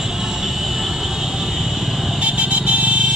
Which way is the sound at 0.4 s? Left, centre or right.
Centre.